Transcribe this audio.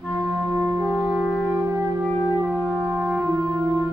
(no speech)